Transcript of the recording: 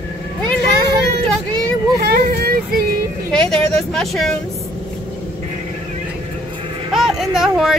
Hello, doggy. Hey, there are those mushrooms. Oh, and the horse.